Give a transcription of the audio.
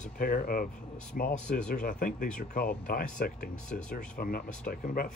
A pair of small scissors. I think these are called dissecting scissors, if I'm not mistaken, about